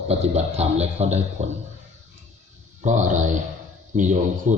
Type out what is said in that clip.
ปฏิบัติธรรมและเขาได้ผล เพราะอะไร มีโยมคู่